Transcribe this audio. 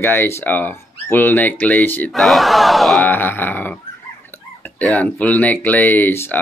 Guys, oh, full necklace ito. Wow. Ayan, full necklace.